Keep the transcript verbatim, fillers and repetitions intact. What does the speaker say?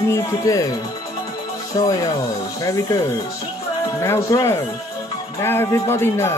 Need to do? Soil, very good. Now grow. Now everybody knows.